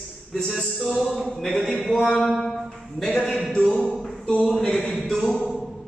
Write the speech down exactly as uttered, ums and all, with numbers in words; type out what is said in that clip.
This is two, negative one, negative two, two, negative two.